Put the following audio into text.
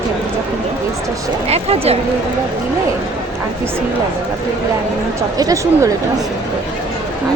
যখন গেস্ট আসে 1000। এগুলো দিলে আর কিছুই লাগে না, তো এগুলো এমনি। এটা সুন্দর, এটা। সুন্দর।